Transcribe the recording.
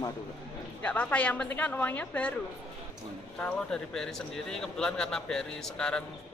Nggak apa-apa, yang penting kan uangnya baru. Kalau dari BRI sendiri, kebetulan karena BRI sekarang